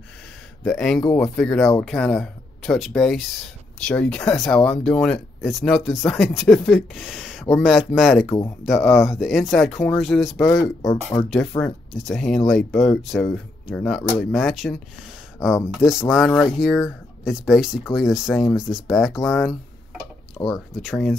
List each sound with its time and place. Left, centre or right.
0.7 s speech: centre
11.9 s speech: centre
15.8 s speech: centre
19.2 s tick-tock: centre
20.8 s speech: centre